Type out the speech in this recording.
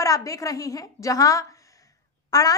आप देख रहे हैं, जहां।